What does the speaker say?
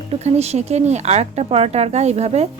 একটুখানি সেঁকে নিয়ে আর একটা পরোটার গায়ে এইভাবে।